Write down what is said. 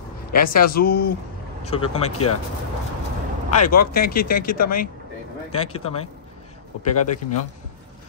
Essa é azul. Deixa eu ver como é que é. Ah, igual que tem aqui também. Tem também? Tem aqui também. Vou pegar daqui mesmo.